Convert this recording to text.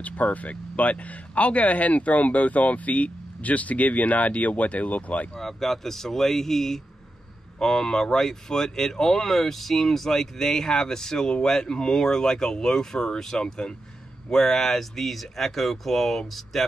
It's perfect. But I'll go ahead and throw them both on feet just to give you an idea of what they look like. I've got the Salehe on my right foot. It almost seems like they have a silhouette more like a loafer or something, whereas these Echo Clogs